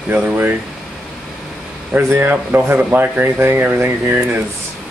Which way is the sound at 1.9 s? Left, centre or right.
Right.